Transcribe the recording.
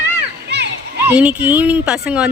இன்னைக்கு ஈவினிங் பசங்க வந்து.